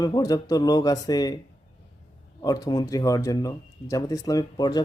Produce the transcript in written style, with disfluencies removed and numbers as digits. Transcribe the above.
পর্যাপ্ত লোক আছে অর্থমন্ত্রী হওয়ার জন্য, জামাত ইসলামে পর্যাপ্ত।